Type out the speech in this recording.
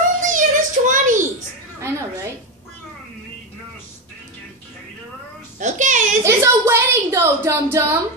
Only in his 20s. I know, right? We don't need no stinking caterers. Okay. It's a wedding, though, dum-dum.